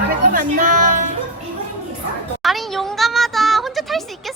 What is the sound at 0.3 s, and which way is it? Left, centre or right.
Speech, right.